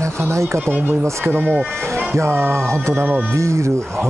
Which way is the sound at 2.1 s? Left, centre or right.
Right.